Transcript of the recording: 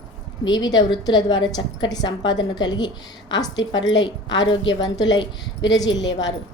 వివిధ వృత్తుల ద్వారా చక్కటి సంపాదన కలిగి ఆస్తి పరులై ఆరోగ్యవంతులై విరజిల్లేవారు.